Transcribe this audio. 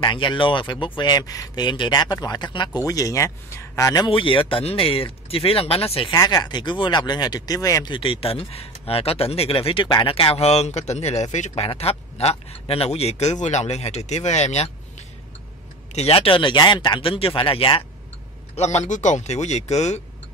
Bạn Zalo hoặc Facebook với em thì em chỉ đáp hết mọi thắc mắc của quý vị nhé. Nếu mà quý vị ở tỉnh thì chi phí lăn bánh nó sẽ khác thì cứ vui lòng liên hệ trực tiếp với em thì tùy tỉnh. Có tỉnh thì cái lệ phí trước bạ nó cao hơn, có tỉnh thì lệ phí trước bạ nó thấp đó, nên là quý vị cứ vui lòng liên hệ trực tiếp với em nhé. Thì giá trên là giá em tạm tính chứ phải là giá lăn bánh cuối cùng, thì quý vị cứ